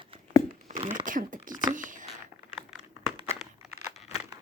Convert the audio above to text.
왜 이렇게 안 뜯기지?